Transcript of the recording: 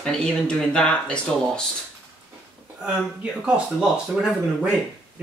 And even doing that, they still lost. Yeah, of course they lost. They were never going to win.